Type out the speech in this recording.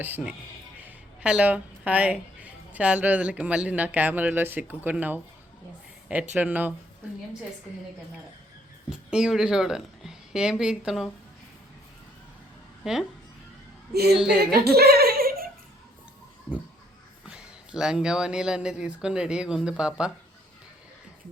Varshini. Hello, hi. చాలా రోజులకి మళ్ళీ నా కెమెరాలో సిక్కుకున్నావు. ఎట్లున్నావు? పుణ్యం చేసుకుంది నీ కెమెరా. ఈవిడ చూడండి, ఏం పీకుతున్నావు? ఏ? ఏం లేదు. లంగావనీలు అన్నీ తీసుకుని రెడీగా ఉంది పాప.